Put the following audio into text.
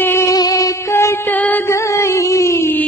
Cut गई।